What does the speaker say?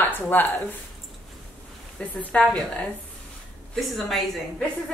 Not to love. This is fabulous. This is amazing. This is